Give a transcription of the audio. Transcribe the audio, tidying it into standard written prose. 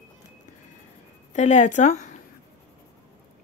3.